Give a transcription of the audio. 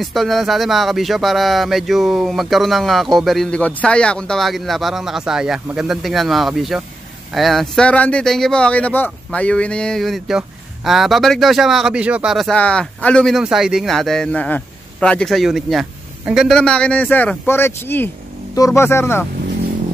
Install na lang sa atin mga kabisyo para medyo magkaroon ng cover yung likod. Saya kung tawagin nila, parang nakasaya. Magandang tingnan mga kabisyo. Ayan. Sir Randy, thank you po. Okay na po. Maiuwi na niyo yung unit nyo. Babalik daw siya mga kabisyo para sa aluminum siding natin na project sa unit niya. Ang ganda ng makina niya, sir. 4HE. Turbo, sir, no?